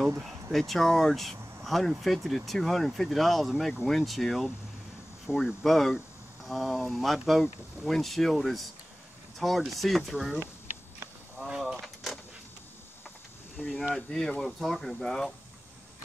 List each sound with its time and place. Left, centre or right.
0.2 s speech: centre
11.3 s mechanisms: centre
11.8 s vehicle: centre
13.6 s speech: left
13.9 s speech: centre